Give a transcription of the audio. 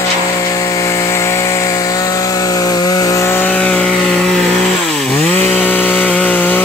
(no speech)